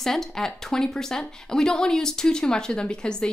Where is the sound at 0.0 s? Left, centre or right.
Centre.